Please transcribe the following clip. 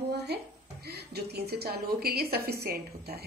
हुआ है, जो 3 से 4 लोगों के लिए सफिशिएंट होता है।